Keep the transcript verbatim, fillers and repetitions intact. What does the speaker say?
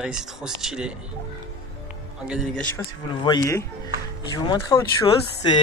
C'est trop stylé. Regardez les gars, je sais pas si vous le voyez. Je vais vous montrer autre chose, c'est.